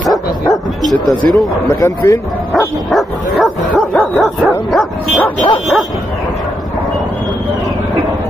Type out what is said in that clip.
60. مكان فين؟